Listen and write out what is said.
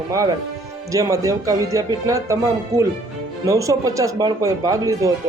આવેલ, જેમાં દેવકા વિદ્યાપીઠના તમામ કુલ 950 બાળકોએ ભાગ લીધો હતો.